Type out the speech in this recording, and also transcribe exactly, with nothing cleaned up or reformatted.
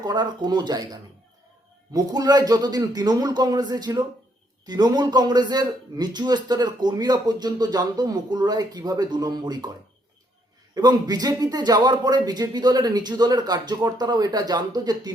করার কোনো জায়গা নেই। মুকুল রায় যতদিন তৃণমূল কংগ্রেসে ছিল, তৃণমূল কংগ্রেসের নিচু স্তরের কর্মীরা পর্যন্ত জানতো মুকুল রায় কিভাবে দু নম্বরই করে, এবং বিজেপিতে যাওয়ার পরে বিজেপি দলের নিচু দলের কার্যকর্তারাও এটা জানতো যে।